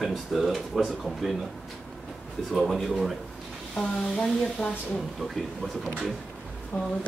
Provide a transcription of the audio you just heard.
Hamster, what's the complaint? It's about 1 year old, right? 1 year plus old. Okay, what's the complaint?